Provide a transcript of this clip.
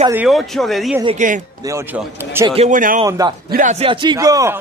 De 8, de 10, ¿de qué? De 8. Che, qué buena onda. Gracias, chicos.